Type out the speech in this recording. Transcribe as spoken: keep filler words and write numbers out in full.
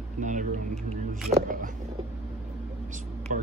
Not everyone remembers their uh, spark.